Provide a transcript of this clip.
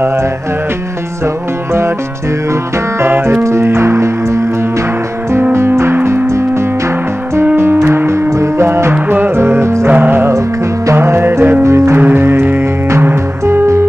I have so much to confide to you. Without words, I'll confide everything.